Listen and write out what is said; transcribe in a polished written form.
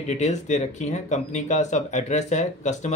Details दे रखी हैं, company का सब एड्रेस है, कस्टमर।